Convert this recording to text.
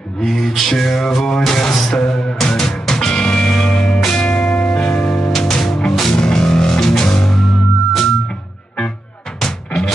Ничего не станет.